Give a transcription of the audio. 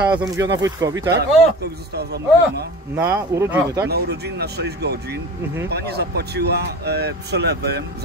Zamówiona Wojtkowi, tak? Tak, Wojtkowi została zamówiona. Na urodziny, tak? Na urodziny na 6 godzin. Pani zapłaciła przelewem.